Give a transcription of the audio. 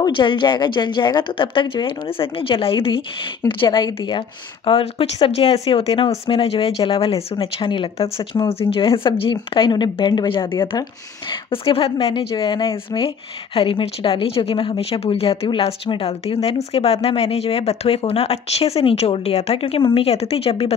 वो जल जाएगा जल जाएगा, तो तब तक जो है इन्होंने सच में जला ही दिया। और कुछ सब्जियां ऐसी होती है ना, उसमें ना जो है जला हुआ लहसुन अच्छा नहीं लगता, तो सच में उस दिन जो है सब्जी का इन्होंने बैंड बजा दिया था। उसके बाद मैंने जो है ना इसमें हरी मिर्च डाली, जो कि मैं हमेशा भूल जाती हूँ, लास्ट में डालती हूँ। Then उसके बाद ना मैंने जो है बथुए को ना अच्छे से निचोड़ लिया था, क्योंकि मम्मी कहती थी जब भी।